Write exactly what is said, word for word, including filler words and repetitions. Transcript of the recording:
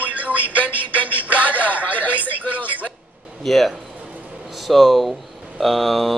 Louis, Fendi, Fendi, Prada. The basic girls. Yeah. So, um.